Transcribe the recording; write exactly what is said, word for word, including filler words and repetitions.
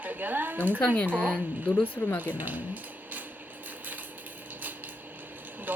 발견한 영상에는 노르스름하게 나오네.